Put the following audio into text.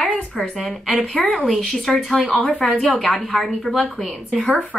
Hire this person, and apparently she started telling all her friends, yo, Gabby hired me for Blood Queens. And her